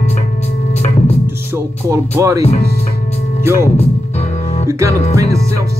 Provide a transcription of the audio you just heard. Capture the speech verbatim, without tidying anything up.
To so-called bodies. Yo, you gotta defend yourself.